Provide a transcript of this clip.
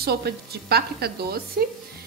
Sopa de páprica doce.